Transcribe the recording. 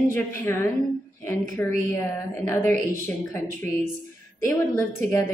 In Japan and Korea and other Asian countries, they would live together.